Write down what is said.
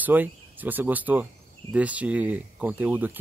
Se você gostou deste conteúdo aqui,